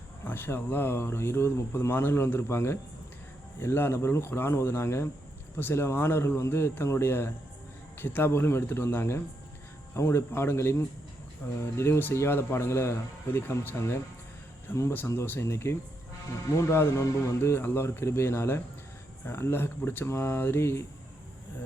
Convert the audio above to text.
மாஷா அல்லாஹ், ஒரு 20-30 மாணவர்கள் வந்திருப்பாங்க. எல்லா நபர்களும் குர்ஆன் ஓதுனாங்க. இப்போ சில மாணவர்கள் வந்து தங்களுடைய கிதாபுகளும் எடுத்துகிட்டு வந்தாங்க. அவங்களுடைய பாடங்களையும் நிறைவு செய்யாத பாடங்களை ஓதி காமிச்சாங்க. ரொம்ப சந்தோஷம். இன்றைக்கி மூன்றாவது நோன்பும் வந்து அல்லாஹ் கிருபையினால் அல்லாஹுக்கு பிடிச்ச மாதிரி.